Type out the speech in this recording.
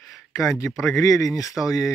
Канди прогрели, не стал я.